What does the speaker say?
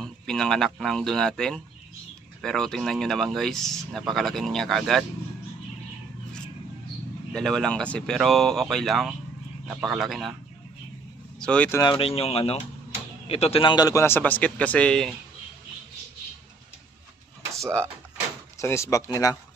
Pinanganak ng doon natin. Pero tingnan nyo naman guys, napakalaki niya kaagad. Dalawa lang kasi, pero okay lang. Napakalaki na. So ito na rin yung ano. Ito tinanggal ko na sa basket kasi sa nest box nila.